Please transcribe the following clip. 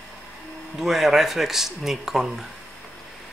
Due reflex Nikon.